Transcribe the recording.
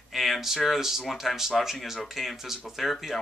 And Sarah, this is the one time slouching is okay in physical therapy. I